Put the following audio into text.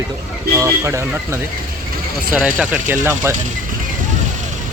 అక్కడ ఉన్నట్టున్నది. ఒకసారి అయితే అక్కడికి వెళ్దాం పదండి.